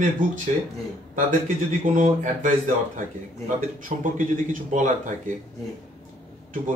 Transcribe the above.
ভুগছে, তাদেরকে যদি কোনো অ্যাডভাইস দেওয়ার থাকে, তাদের সম্পর্কে যদি কিছু বলার থাকে, একটু।